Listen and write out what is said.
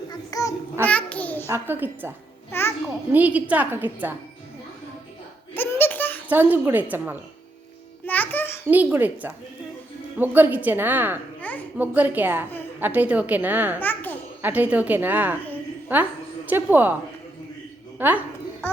అక్కకిచ్చా, నీకిచ్చా, అక్కకిచ్చా, సంజుకు కూడా ఇచ్చా, మళ్ళీ నీకు కూడా ఇచ్చా. ముగ్గురికి ఇచ్చానా? ముగ్గురికే. అటైతే ఓకేనా? అటైతే ఓకేనా? చెప్పు.